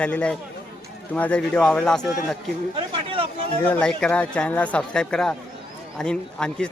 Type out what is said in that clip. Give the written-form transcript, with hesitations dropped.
झालेला आहे. तुम्हाला जर व्हिडिओ आवडला असेल तर नक्की व्हिडिओला लाईक करा, चॅनलला सबस्क्राईब करा आणि आणखी.